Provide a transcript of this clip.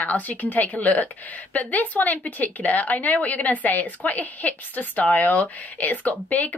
Now so you can take a look. But this one in particular, I know what you're gonna say, it's quite a hipster style. It's got big